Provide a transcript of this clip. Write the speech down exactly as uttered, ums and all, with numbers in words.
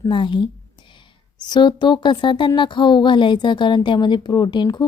नाही. सो तो कसा त्यांना खाऊ घालायचा, कारण त्यामध्ये प्रोटीन खूप.